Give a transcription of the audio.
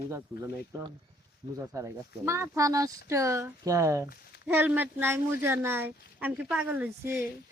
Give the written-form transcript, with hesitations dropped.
মুজা টুজা নাই তো, মুজা ছাড়াই কাজ করে। মাথা নষ্ট। কে? হেলমেট নাই, মোজা নাই, আমি কি পাগল হয়েছি?